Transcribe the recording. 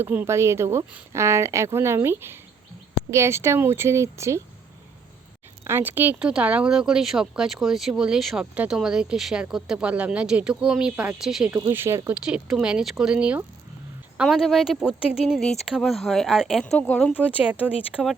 ঘুম পাড়িয়ে দেবো। আর এখন আমি গ্যাসটা মুছে নিচ্ছি। আজকে একটু তাড়াহুড়ো করে সব কাজ করেছি বলে সবটা তোমাদেরকে শেয়ার করতে পারলাম না, যেটুকু আমি পারছি সেটুকুই শেয়ার করছি, একটু ম্যানেজ করে নিও। আমাদের বাড়িতে প্রত্যেক দিনই রিচ খাবার হয়, আর এত গরম পড়েছে, এত রিচ খাবার।